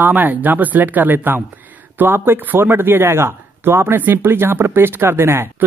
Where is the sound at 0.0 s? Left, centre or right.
Right.